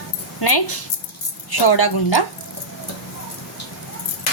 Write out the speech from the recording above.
Next soda గుండా.